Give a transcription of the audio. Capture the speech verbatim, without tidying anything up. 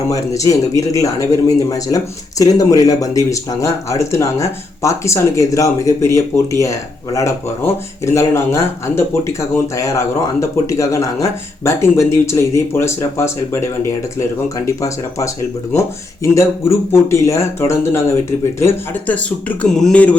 இருந்துச்சு. எங்கள் வீரர்கள் அனைவருமே இந்த மேட்ச்சில் சிறந்த முறையில் பந்து வீசினாங்க. அடுத்து நாங்கள் பாகிஸ்தானுக்கு எதிராக மிகப்பெரிய போட்டியை விளையாட போகிறோம். இருந்தாலும் நாங்கள் அந்த போட்டிக்காகவும் தயாராகிறோம். அந்த போட்டிக்காக நாங்கள் பேட்டிங் பந்து வீச்சில் இதே போல் சிறப்பாக செயல்பட வேண்டிய இடத்துல இருக்கோம். கண்டிப்பாக சிறப்பாக செயல்படுவோம். இந்த குரூப் போட்டியில் தொடர்ந்து நாங்கள் வெற்றி பெற்று அடுத்த சுற்றுக்கு முன்னேறுவது.